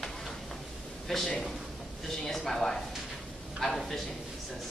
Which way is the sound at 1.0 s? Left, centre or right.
Centre.